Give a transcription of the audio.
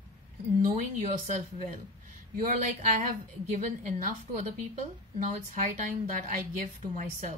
Knowing yourself well. You are like, I have given enough to other people. Now it's high time that I give to myself.